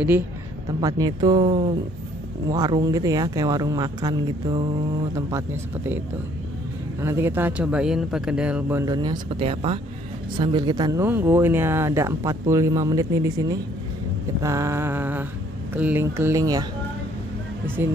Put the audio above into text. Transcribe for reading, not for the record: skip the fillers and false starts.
Jadi tempatnya itu warung gitu ya, kayak warung makan gitu, tempatnya seperti itu. Nah, nanti kita cobain perkedel bondonnya seperti apa. Sambil kita nunggu, ini ada 45 menit nih di sini. Kita keliling-keliling ya. Di sini.